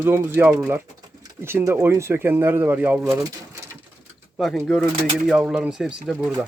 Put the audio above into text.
Uçurduğumuz yavrular. İçinde oyun sökenleri de var yavruların. Bakın görüldüğü gibi yavrularımız hepsi de burada.